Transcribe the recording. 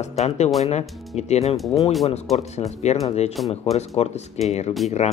Bastante buena y tiene muy buenos cortes en las piernas, de hecho mejores cortes que Big Ramy.